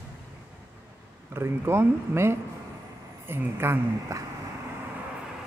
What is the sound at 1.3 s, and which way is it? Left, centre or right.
Speech, right.